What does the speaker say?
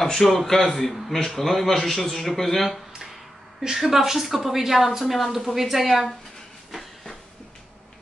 A przy okazji, Myszko, no i masz jeszcze coś do powiedzenia? Już chyba wszystko powiedziałam, co miałam do powiedzenia.